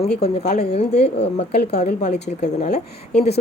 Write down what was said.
கொஞ்சம் காலம் இருந்து மக்களுக்கு அருள் பாலிச்சிருக்கிறதுனால இந்த.